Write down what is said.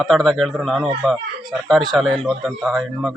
ಮಾತಾಡಿದಾಗ ಹೇಳಿದ್ರು, ನಾನು ಒಬ್ಬ ಸರ್ಕಾರಿ ಶಾಲೆಯಲ್ಲಿ ಓದಿದಂತಹ ಹೆಣ್ಮಗಳು.